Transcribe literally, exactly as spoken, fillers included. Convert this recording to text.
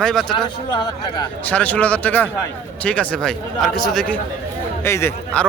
ভাই বাচ্চাটা? ষোলো হাজার টাকা। সাড়ে ষোলো হাজার টাকা। ঠিক আছে ভাই, আর কিছু দেখি। এই যে আরো।